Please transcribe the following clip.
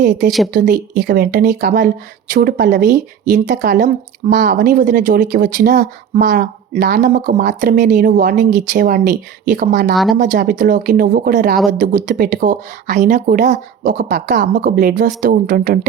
అయితే చెప్తుంది. ఇక వెంటనే కమల్, చూడు పల్లవి, ఇంతకాలం మా అవని వదిన జోలికి వచ్చిన మా నాన్నమ్మకు మాత్రమే నేను వార్నింగ్ ఇచ్చేవాణ్ణి. ఇక మా నాన్నమ్మ జాబితాలోకి నువ్వు కూడా రావద్దు, గుర్తుపెట్టుకో. అయినా కూడా ఒక పక్క అమ్మకు బ్లడ్ వస్తూ ఉంటుంటుంటే.